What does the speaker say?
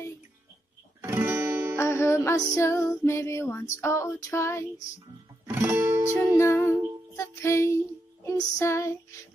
I hurt myself maybe once or twice to numb the pain inside.